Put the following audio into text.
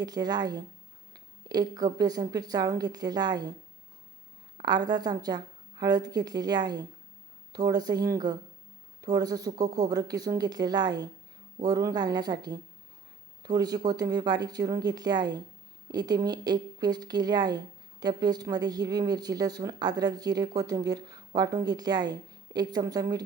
घेतलेला आहे. 1 कप बेसन पीठ चाळून घेतलेलं आहे. अर्धा चमचा हळद घेतलेली आहे. थोडंसं हिंग, थोडंसं सुकं खोबरं किसून घेतलेलं आहे वरून घालण्यासाठी. थोडीशी कोथिंबीर बारीक चिरून घेतली आहे. इथे मी एक पेस्ट केली आहे. त्या पेस्टमध्ये हिरवी मिरची, लसूण, अद्रक, जिरे, कोथिंबीर वाटून घेतली आहे. 1 चमचा मीठ.